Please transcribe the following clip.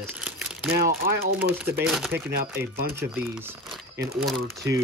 Now, I almost debated picking up a bunch of these in order to